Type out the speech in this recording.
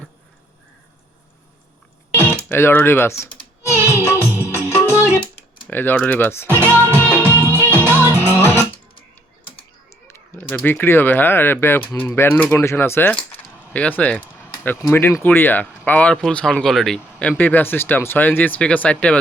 এই যে auto reverse, এই যে অটো রিভার্স, এটা বিক্রি হবে। হ্যাঁ, brand new condition আছে, ঠিক আছে। Made in Korea, powerful sound quality, MP system, 6 inch speaker, 4টে।